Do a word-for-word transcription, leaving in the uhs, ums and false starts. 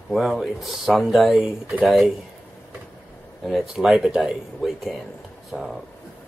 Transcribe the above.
Well, it's Sunday today, and it's Labor Day weekend, so.